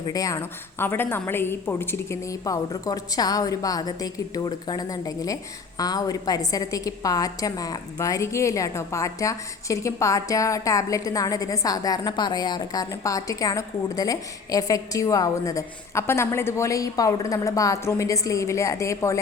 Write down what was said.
എവിടെയാണോ അവിടെ നമ്മൾ ഈ പൊടിച്ചിരിക്കുന്ന ഈ പൗഡർ കുറച്ച് ആ ഒരു ഭാഗത്തേക്ക് ഇട്ട് കൊടുക്കുകയാണെന്നുണ്ടെങ്കിൽ ആ ഒരു പരിസരത്തേക്ക് പാറ്റ വരികയില്ല കേട്ടോ. പാറ്റ ശരിക്കും പാറ്റ ടാബ്ലറ്റ് എന്നാണ് ഇതിന് സാധാരണ പറയാറ്. കാരണം പാറ്റയ്ക്കാണ് കൂടുതൽ എഫക്റ്റീവ് ആവുന്നത്. അപ്പോൾ നമ്മളിതുപോലെ ഈ പൗഡർ നമ്മൾ ബാത്റൂമിന്റെ സ്ലീവിൽ അതേപോലെ.